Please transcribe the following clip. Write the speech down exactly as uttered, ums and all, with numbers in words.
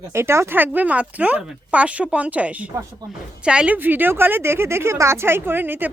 এটাও থাকবে মাত্র পারবেন। পাঁচশো পঞ্চাশ। পাঁচশো পঞ্চাশ। চাইলে ভিডিও কলে দেখে দেখে বাছাই করে নিতে।